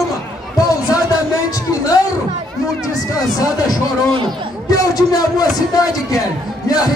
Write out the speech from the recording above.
Pausadamente que narro, no descansada chorona. Deus de minha mocidade, Kelly, minha.